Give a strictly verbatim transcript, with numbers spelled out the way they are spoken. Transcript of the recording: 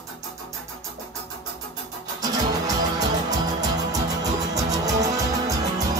(no speech)